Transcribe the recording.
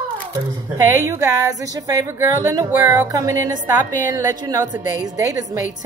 Hey, you guys, it's your favorite girl in the world coming in to stop in and let you know today's date is May